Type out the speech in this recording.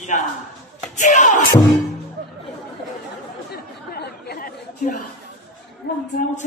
啦。这，我毋知我。